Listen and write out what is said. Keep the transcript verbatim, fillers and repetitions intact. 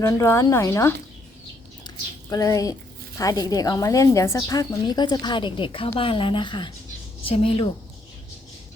ร้อนๆหน่อยเนาะ ก็เลยพาเด็กๆออกมาเล่นเดี๋ยวสักพักมามีก็จะพาเด็กๆเข้าบ้านแล้วนะคะ ใช่ไหมลูก